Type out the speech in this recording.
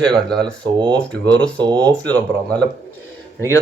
കണ്ടില്ല, നല്ല സോഫ്റ്റ്, വെറും സോഫ്റ്റ് റബ്ബറാണ്. നല്ല എനിക്ക്.